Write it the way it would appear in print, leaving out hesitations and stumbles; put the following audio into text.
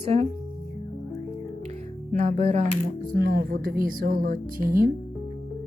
Набираємо знову дві золоті.